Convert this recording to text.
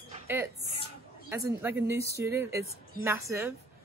It's, as a new student, it's massive.